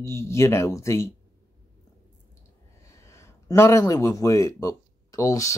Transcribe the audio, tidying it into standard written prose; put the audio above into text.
You know, not only with work, but also